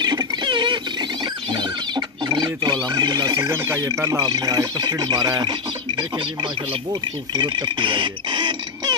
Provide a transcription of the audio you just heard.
ये तो अल्हम्दुलिल्लाह सीज़न का ये पहला हमने आए टफ्टेड मारा है। देखें जी माशाल्लाह बहुत खूबसूरत टफ्टेड है ये।